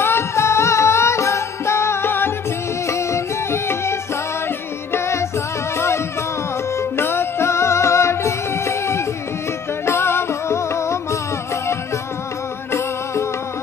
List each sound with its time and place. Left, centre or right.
0.0 s music: left
2.9 s music: left
6.8 s music: left
12.7 s music: left